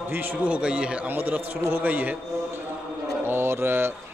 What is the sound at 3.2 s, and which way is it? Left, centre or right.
Mantra, right.